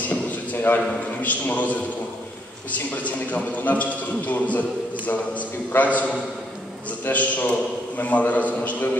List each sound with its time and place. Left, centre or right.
0.6 s a man's voice: left